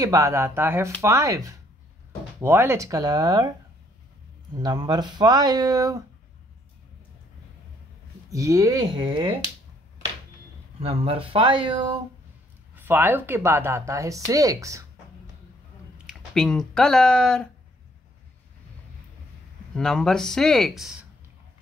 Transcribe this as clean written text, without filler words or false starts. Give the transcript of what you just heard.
के बाद आता है 5, violet colour, number 5। ये है नंबर 5। 5 के बाद आता है 6, pink colour, number 6।